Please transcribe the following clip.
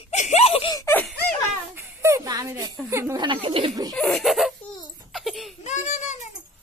నా మీద ఎత్తాను, నువ్వు వెనక్కి చెప్పి.